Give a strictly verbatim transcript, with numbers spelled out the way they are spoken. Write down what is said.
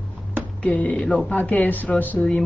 给罗巴给斯罗斯。